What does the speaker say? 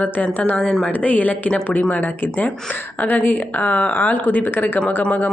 ಅಂತ ನಾನೇನು ಮಾಡಿದೆ, ಏಲಕ್ಕಿನ ಪುಡಿ ಮಾಡಾಕಿದ್ದೆ. ಹಾಗಾಗಿ ಹಾಲು ಕುದಿಬೇಕಾದ್ರೆ ಘಮ ಘಮ ಘಮ.